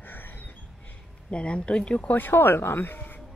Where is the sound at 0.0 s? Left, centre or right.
Left.